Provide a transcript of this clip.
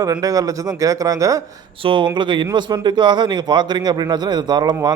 2.25 லட்சம் தான் கேட்குறாங்க. ஸோ உங்களுக்கு இன்வெஸ்ட்மெண்ட்டுக்காக நீங்கள் பார்க்குறீங்க அப்படின்னாச்சுன்னா இது தாராளமாக.